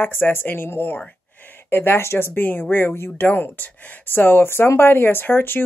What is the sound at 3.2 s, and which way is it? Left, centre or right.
Speech, left.